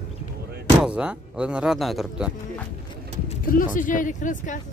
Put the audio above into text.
Toza, o'zini родной turibdi. Tirnoqcha joyida kraskasi.